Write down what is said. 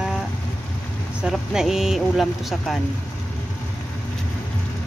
Sarap na iulam to sa kanin.